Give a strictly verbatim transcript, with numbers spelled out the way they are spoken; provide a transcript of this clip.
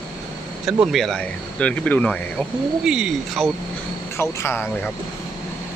ชั้นบนมีอะไร เดินขึ้นไปดูหน่อย โอ้โหเข้า เข้าทางเลยครับ